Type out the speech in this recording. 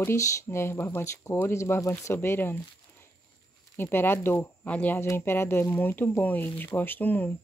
Né? Barbante cores e barbante soberano. Imperador. Aliás, o imperador é muito bom, eles gosto muito.